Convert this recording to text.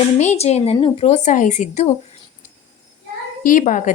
ಜನಮೇಜಯನನ್ನು ಪ್ರೋತ್ಸಾಹಿಸಿದ್ದು ಈ ಭಾಗದಲ್ಲಿ.